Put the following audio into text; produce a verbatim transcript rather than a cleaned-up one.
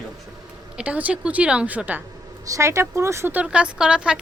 এটা হচ্ছে কুচির অংশটা। শাড়িটা পুরো সুতোর কাজ করা থাকে।